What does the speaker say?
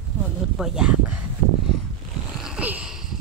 บ่อึดบ่อยาก